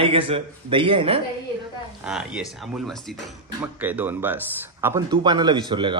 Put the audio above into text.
नाही, कसं दही आहे ना? हा, येस, अमूल मस्ती दही. मग काय, दोन बस. आपण तूप आणायला विसरले का?